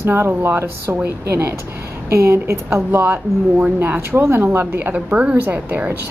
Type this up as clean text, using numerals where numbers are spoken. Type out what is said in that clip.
Not a lot of soy in it, and it's a lot more natural than a lot of the other burgers out there. It just